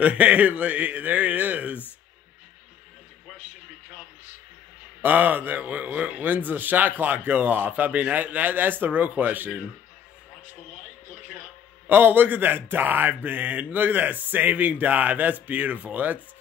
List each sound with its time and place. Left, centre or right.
0.0 s a man's voice: centre
5.0 s a man's voice: right
11.9 s a man's voice: right